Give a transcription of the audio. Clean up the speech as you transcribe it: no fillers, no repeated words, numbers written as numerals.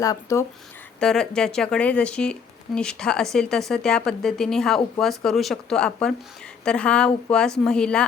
लाभतो. तर ज्याच्याकडे जशी निष्ठा असेल तसं त्या पद्धतीने हा उपवास करू शकतो आपण. तर हा उपवास महिला.